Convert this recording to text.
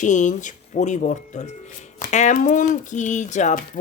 Change, পরিবর্তন। এমন কি যা।